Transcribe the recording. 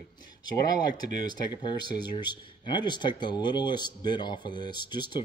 So what I like to do is take a pair of scissors and I just take the littlest bit off of this just to